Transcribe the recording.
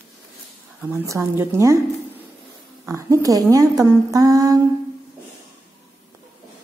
Halaman selanjutnya, ini kayaknya tentang.